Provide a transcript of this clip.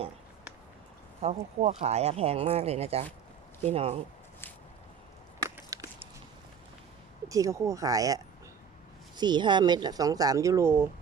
เขาคั่วขายอะแพงมากเลยนะจ๊ะพี่น้อง ที่เขาคั่วขายอะ4-5 เม็ดอะ2-3 ยูโร